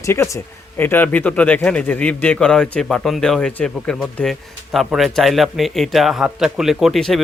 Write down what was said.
ঠিক আছে? এটার ভিতরটা দেখেন, এই যে রিপ দিয়ে করা হয়েছে, বাটন দেওয়া হয়েছে বুকের মধ্যে। তারপরে চাইলে আপনি এটা হাতটা খুলে কোট হিসেবে।